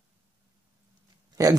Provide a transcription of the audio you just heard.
Jak.